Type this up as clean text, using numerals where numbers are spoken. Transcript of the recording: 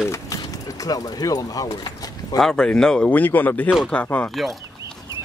It clapped like hell on the highway. I already know it. When you going up the hill, it clap, huh? Yeah.